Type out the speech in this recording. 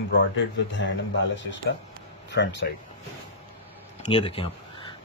Embroidered with hand embellish इसका front side. ये देखें आप।